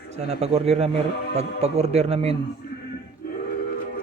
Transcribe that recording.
Sana pag-order namin.